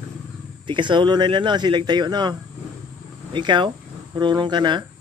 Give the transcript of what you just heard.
Tikas sa ulo nila, no? Silag tayo, no? Ikaw, marunong ka na?